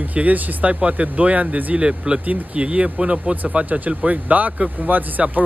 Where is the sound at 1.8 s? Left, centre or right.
Right.